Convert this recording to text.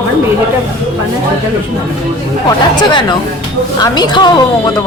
আমার মেয়ে যেটা বানায় সেটা বেশি ভালো। পটাচ্ছ কেন? আমি খাওয়াবো মোমো।